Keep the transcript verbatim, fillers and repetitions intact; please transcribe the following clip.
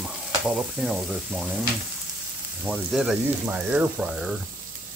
Jalapenos this morning. And what I did, I used my air fryer.